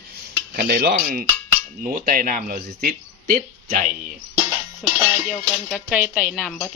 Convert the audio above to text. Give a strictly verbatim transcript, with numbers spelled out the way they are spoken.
คันได้ล่องหนูไต่น้ำเราสิติดติดใจ สไตล์เดียวกันกับไก่ไต่น้ำบ่